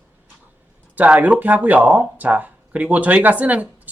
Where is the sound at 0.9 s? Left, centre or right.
Centre.